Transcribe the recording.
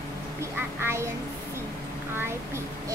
Principal.